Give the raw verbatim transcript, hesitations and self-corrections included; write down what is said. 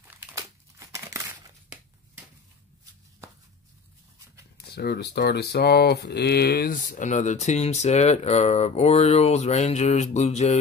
So to start us off is another team set of Orioles, Rangers, Blue Jays,